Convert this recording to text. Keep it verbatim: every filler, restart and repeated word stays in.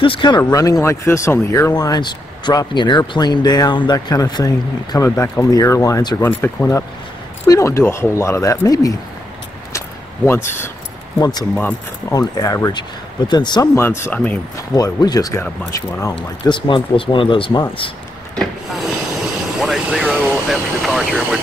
This kind of running like this on the airlines, dropping an airplane down, that kind of thing, coming back on the airlines or going to pick one up, we don't do a whole lot of that. Maybe once, once a month on average. But then some months, I mean, boy, we just got a bunch going on. Like this month was one of those months. one eight zero after departure. We're